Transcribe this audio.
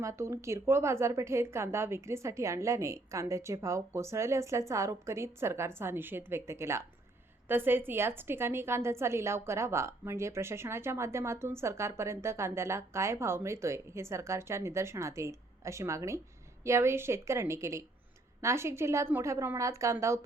माध्यमातून किरकोळ बाजारपेठेत कांदा विक्रीसाठी आणल्याने कांद्याचे भाव कोसळले असल्याचा आरोप करीत सरकारचा निषेध व्यक्त केला. तसेच याच ठिकाणी कांद्याचा लिलाव करावा, म्हणजे प्रशासनाच्या माध्यमातून सरकारपर्यंत कांद्याला काय भाव मिळतोय हे सरकारच्या निदर्शनात येईल, अशी मागणी यावेळी शेतकऱ्यांनी केली. नाशिक जिल्ह्यात मोठ्या प्रमाणात कांदा.